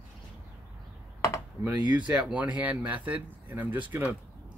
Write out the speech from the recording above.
I'm going to use that one hand method, and I'm just going to